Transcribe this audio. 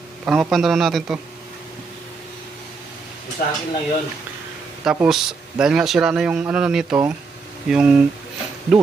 Para mapandar na natin to. Sa akin lang yon. Tapos dahil nga sira na yung ano na nito, yung